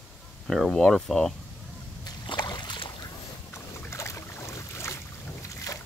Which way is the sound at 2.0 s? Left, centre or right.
Left.